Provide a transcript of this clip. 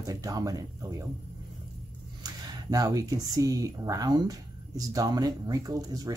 The dominant allele. Now we can see round is dominant, wrinkled is